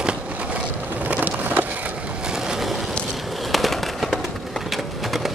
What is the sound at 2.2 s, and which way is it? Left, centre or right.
Vehicle, centre.